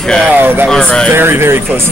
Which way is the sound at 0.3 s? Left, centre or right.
Right.